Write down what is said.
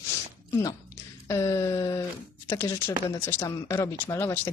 No. Takie rzeczy będę coś tam robić, malować i tak.